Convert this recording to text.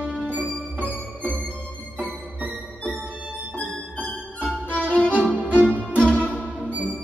(no speech)